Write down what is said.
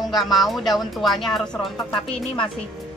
Nggak mau daun tuanya harus rontok, tapi ini masih